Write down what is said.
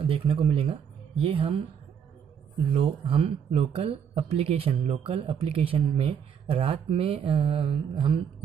देखने को मिलेगा। ये हम लोकल एप्लीकेशन में रात में हम।